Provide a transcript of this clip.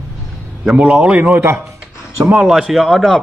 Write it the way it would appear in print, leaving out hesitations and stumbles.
Ja mulla oli noita samanlaisia.